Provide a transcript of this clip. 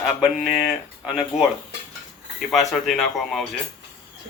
આ બંને અને ગોળ એ પાછળથી નાખવામાં આવશે.